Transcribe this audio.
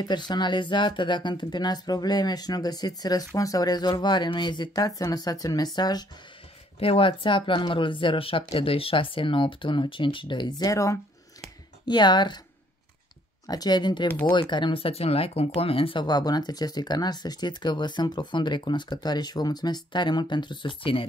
Personalizată, dacă întâmpinați probleme și nu găsiți răspuns sau rezolvare, nu ezitați să lăsați un mesaj pe WhatsApp la numărul 0726981520. Iar aceia dintre voi care îmi lăsați un like, un coment sau vă abonați acestui canal, să știți că vă sunt profund recunoscătoare și vă mulțumesc tare mult pentru susținere.